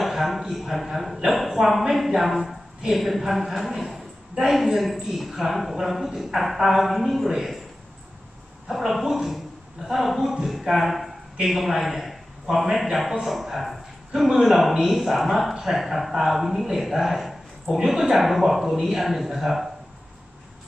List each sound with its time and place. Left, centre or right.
0.0 s speech: centre
8.6 s a woman's voice: centre